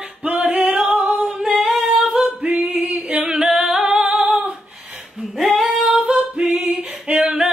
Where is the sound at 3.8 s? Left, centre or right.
Right.